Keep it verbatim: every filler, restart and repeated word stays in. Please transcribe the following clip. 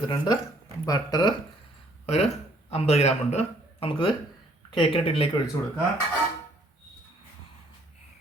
എടുത്തിട്ടുണ്ട്. ബട്ടർ ഒരു അമ്പത് ഗ്രാമുണ്ട്. നമുക്കിത് കേക്കിന്റെ ടിന്നിലേക്ക് ഒഴിച്ചു കൊടുക്കാം.